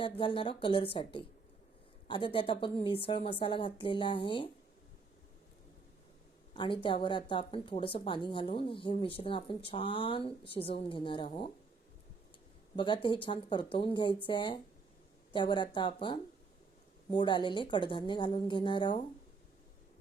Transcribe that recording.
त्यात घालणार आहोत कलरसाठी. आता त्यात आपण मिसळ मसाला घातलेला आहे आणि त्यावर आता आपण थोडंसं पाणी घालून हे मिश्रण आपण छान शिजवून घेणार आहोत. बघा, ते हे छान परतवून घ्यायचं आहे. त्यावर आता आपण मोड आलेले कडधान्य घालून घेणार आहोत.